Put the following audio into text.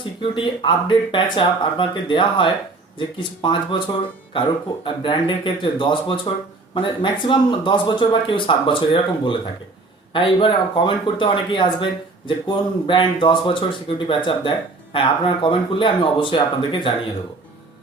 Security update patch up আপনাকে দেওয়া হয় যে কিছু 5 বছর, কারোর ব্র্যান্ডের ক্ষেত্রে 10 বছর, মানে ম্যাক্সিমাম 10 বছর বা কেউ 7 বছর এরকম বলে থাকে। হ্যাঁ, এবার কমেন্ট করতে অনেকেই আসবেন যে কোন ব্র্যান্ড 10 বছর security patch up দেয়। হ্যাঁ, আপনারা কমেন্ট করলে আমি অবশ্যই আপনাদেরকে জানিয়ে দেবো।